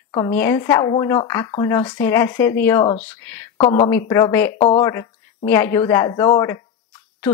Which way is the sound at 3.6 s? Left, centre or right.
Centre.